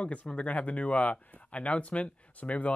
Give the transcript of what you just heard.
Because when they're gonna have the new announcement, so maybe they'll